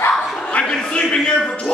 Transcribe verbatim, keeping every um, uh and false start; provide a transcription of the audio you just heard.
I've been sleeping here for